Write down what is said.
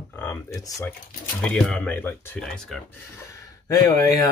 It's like a video I made like 2 days ago. Anyway,